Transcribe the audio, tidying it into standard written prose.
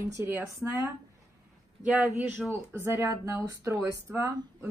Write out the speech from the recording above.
Интересное. Я вижу зарядное устройство.